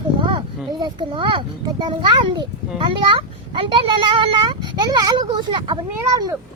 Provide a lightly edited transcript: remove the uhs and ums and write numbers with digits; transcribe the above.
చేసుకున్నా పెద్దనగా అంది. అందుగా అంటే నేనేమన్నా, నేను వెనక కూర్చున్నా, అప్పుడు మీరు ఉండు.